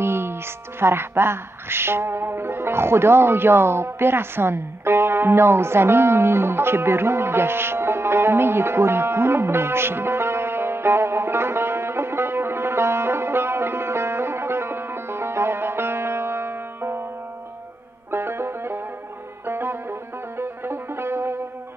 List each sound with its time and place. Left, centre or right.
0.0 s music: right
18.1 s music: right